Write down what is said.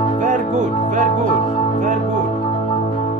Very good, very good, very good.